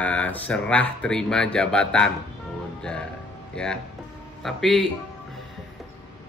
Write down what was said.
Serah terima jabatan. Udah ya. Tapi.